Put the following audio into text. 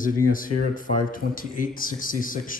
Visiting us here at 528 66th.